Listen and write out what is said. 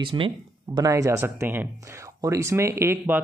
इसमें बनाए जा सकते हैं। और इसमें एक बात।